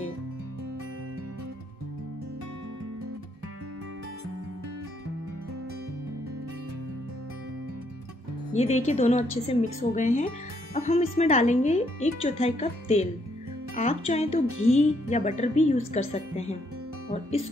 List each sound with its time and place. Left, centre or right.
8.5 s a woman's voice: centre